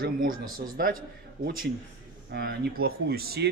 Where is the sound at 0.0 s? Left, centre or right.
Right.